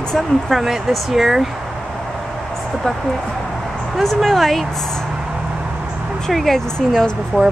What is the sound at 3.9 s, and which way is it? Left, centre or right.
Speech, centre.